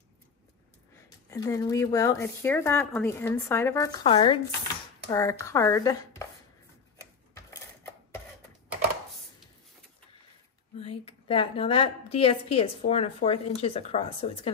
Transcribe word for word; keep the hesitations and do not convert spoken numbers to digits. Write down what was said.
And then we will adhere that on the inside of our cards, or our card, like that. Now that D S P is four and a fourth inches across, so it's gonna